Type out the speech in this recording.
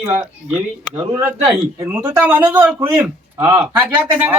જેવી જરૂર જ નહીં. એટલે હું તો તમને જ ઓળખું એમ. હા. સાચી વાત કે?